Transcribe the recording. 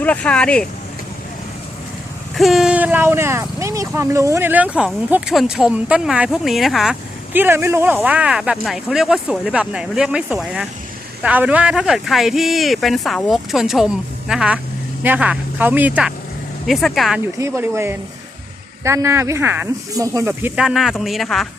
ดูราคาดิ คือเราเนี่ยไม่มีความรู้ในเรื่องของพวกชวนชมต้นไม้พวกนี้นะคะกี้เลยไม่รู้หรอกว่าแบบไหนเขาเรียกว่าสวยหรือแบบไหนมันเรียกไม่สวยนะ แต่เอาเป็นว่าถ้าเกิดใครที่เป็นสาวกชวนชมนะคะ เนี่ยค่ะเขามีจัดนิทรรศการอยู่ที่บริเวณ ด้านหน้าวิหารมงคลบพิตรด้านหน้าตรงนี้นะคะ